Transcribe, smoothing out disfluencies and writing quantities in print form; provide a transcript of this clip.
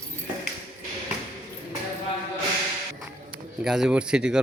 Gazipur city.